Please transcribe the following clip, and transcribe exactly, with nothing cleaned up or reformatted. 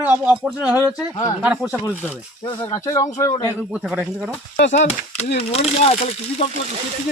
অপরিচ্ছন্ন হয়ে যাচ্ছে, তারা পরিষ্কার করে দিতে হবে। স্যার, গাছের অংশ ওটা। কোথায় করো, এখান থেকে করো। স্যার, যদি মরে যায় তাহলে কৃষি দপ্তর।